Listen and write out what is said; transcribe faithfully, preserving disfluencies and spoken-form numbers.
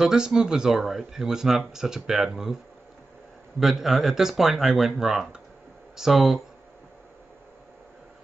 So this move was all right. It was not such a bad move. But uh, at this point I went wrong. So.